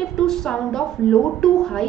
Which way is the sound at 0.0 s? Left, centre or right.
Centre.